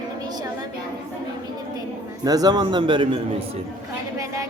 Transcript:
İnşallah müminim denilmez. Ne zamandan beri müminsin? Kâle.